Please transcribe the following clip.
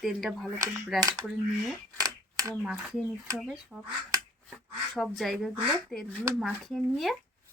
তেলটা ভালো করে ব্রাশ করে নিয়ে এবার মাখিয়ে নিতে হবে সব জায়গাগুলো তেলগুলো মাখিয়ে নিয়ে।